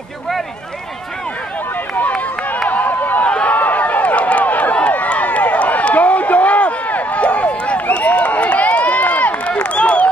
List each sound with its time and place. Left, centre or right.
2.7 s run: left
3.4 s run: left
9.5 s a sound: left